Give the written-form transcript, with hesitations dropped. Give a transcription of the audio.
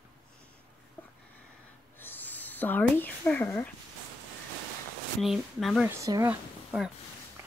Sorry for her. Her name, remember Sarah or.